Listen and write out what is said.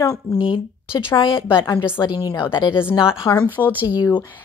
Don't need to try it, but I'm just letting you know that it is not harmful to you.